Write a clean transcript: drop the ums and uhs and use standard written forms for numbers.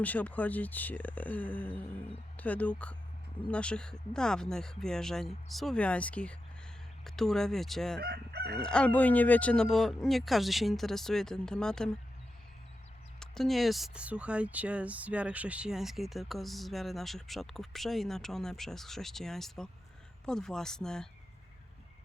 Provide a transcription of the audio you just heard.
Się obchodzić według naszych dawnych wierzeń słowiańskich, które wiecie, albo i nie wiecie, no bo nie każdy się interesuje tym tematem. To nie jest, słuchajcie, z wiary chrześcijańskiej, tylko z wiary naszych przodków, przeinaczone przez chrześcijaństwo pod własne.